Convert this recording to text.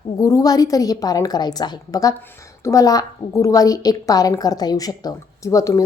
गुरुवारी तरी हे पारायण करायचं आहे. बघा, तुम्हाला गुरुवारी एक पारायण करता येऊ शकतं किंवा तुम्ही